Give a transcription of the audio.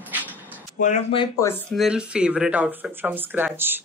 One of my personal favorite outfit from Skratch.